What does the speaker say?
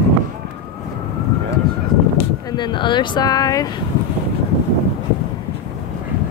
And then the other side.